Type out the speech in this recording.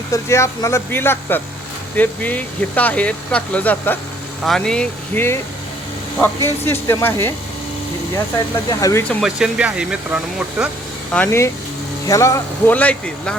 तर जे आपणाला बी लागतात ते बी हिथं आहे टाकलं जातात. आणि ही हॉकिंग सिस्टम आहे. ह्या साईडला जे हवेचं मशीन बी आहे मित्रांनो मोठं, आणि ह्याला होल आहे ते लहान.